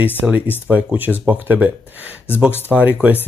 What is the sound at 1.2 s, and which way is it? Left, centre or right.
Speech, right.